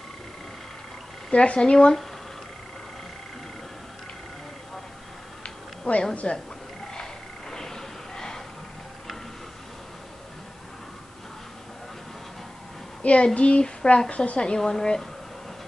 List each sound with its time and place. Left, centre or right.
1.3 s a woman's voice: left
5.4 s a sound: left
6.2 s a woman's voice: left
7.5 s a sound: centre
13.0 s a woman's voice: left
14.6 s a woman's voice: centre